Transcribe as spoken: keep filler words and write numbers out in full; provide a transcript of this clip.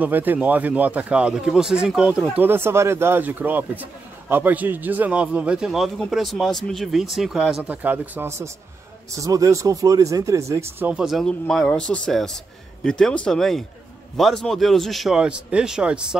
noventa e nove no atacado. Aqui vocês encontram toda essa variedade de croppeds a partir de dezenove reais e noventa e nove centavos, com preço máximo de vinte e cinco reais no atacado, que são essas, esses modelos com flores em três D que estão fazendo maior sucesso. E temos também vários modelos de shorts e shorts.